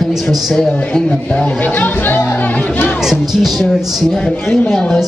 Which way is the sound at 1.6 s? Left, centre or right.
Left.